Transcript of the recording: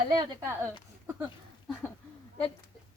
Leo teka.